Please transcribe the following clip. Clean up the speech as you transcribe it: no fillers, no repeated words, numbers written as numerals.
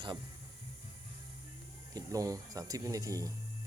ครับ ปิดลง 30 วินาที